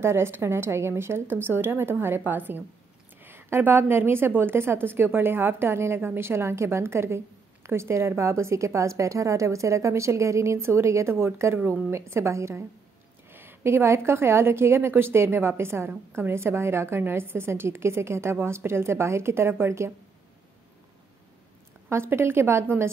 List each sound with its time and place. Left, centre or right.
0.0 s a woman's voice: right
21.8 s a woman's voice: right